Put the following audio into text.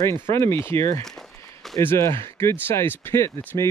Right in front of me here is a good sized pit that's maybe